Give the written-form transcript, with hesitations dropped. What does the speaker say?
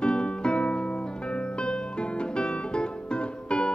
(no speech)